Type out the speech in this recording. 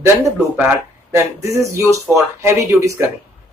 Then the blue pad, then this is used for heavy duty scrubbing.